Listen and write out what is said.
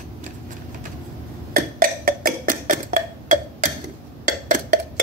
(no speech)